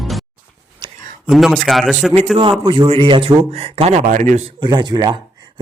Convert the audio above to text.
નમસ્કાર દર્શક મિત્રો, આપ જોઈ રહ્યા છો કાનાબાર ન્યૂઝ રાજુલા.